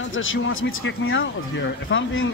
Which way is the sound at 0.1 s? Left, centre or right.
Left.